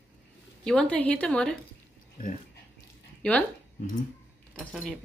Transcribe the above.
You want tahiti, amore? Yeah. You want? Mm-hmm.